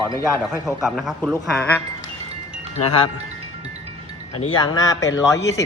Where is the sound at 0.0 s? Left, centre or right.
Centre.